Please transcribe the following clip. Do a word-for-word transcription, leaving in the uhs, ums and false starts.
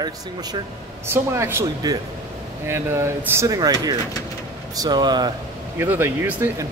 Extinguisher? Someone actually did, and uh, it's sitting right here. So uh, either they used it and